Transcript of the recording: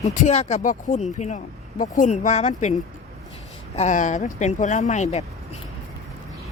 บางเทื่อก็บ่คุ้นพี่น้องบ่คุ้นว่ามันเป็นผลไม้แบบ